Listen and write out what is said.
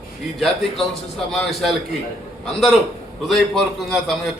ఈ జాతీయ కౌన్సిల్ సమావేశాలకి అందరూ హృదయపూర్వకంగా తమ యొక్క